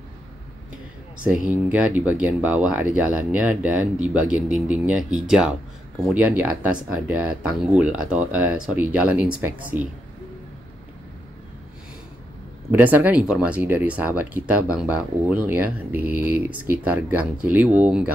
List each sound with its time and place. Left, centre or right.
1.2 s speech: centre
12.7 s speech: centre